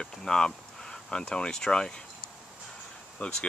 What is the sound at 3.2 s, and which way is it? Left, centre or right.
Speech, left.